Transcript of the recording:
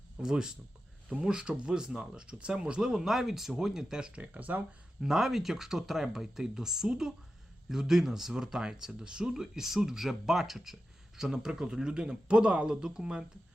Висновку. Тому щоб ви знали, що це можливо навіть сьогодні те, що я казав, навіть якщо треба йти до суду, людина звертається до суду, і суд, вже бачачи, що, наприклад, людина подала документи,